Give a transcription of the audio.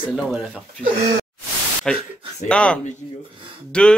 Celle-là, on va la faire plusieurs fois. Allez. 1, 2.